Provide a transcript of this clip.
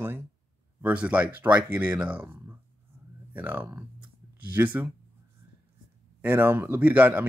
Versus like striking in jiu-jitsu. And Lupita got, I